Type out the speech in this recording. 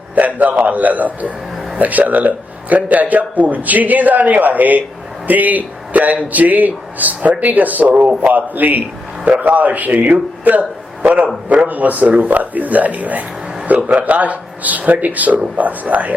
त्यांचा मानला जातो. लक्षात आलं? कारण त्याच्या पुढची जी जाणीव आहे ती त्यांची स्फटिक स्वरूपातली प्रकाशयुक्त परब्रह्म स्वरूपातील जाणीव आहे. तो प्रकाश स्फटिक स्वरूपाचा आहे.